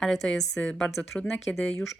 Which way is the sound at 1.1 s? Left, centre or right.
Left.